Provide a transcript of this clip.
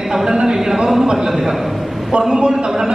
തവിടെണ്ണ കഴിക്കണം, വേറൊന്നും പറയില്ല അദ്ദേഹം. ഉറങ്ങുമ്പോൾ തവിടെണ്ണ.